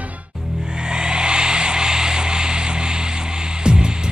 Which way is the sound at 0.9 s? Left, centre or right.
Right.